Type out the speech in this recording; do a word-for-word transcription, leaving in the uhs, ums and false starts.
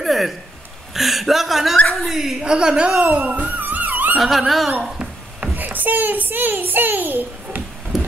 ¡La ha ganado, Oli! ¡Ha ganado! ¡Ha ganado! Sí, sí, sí.